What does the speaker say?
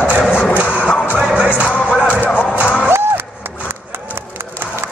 Everywhere. I don't play baseball, but I hit a home run.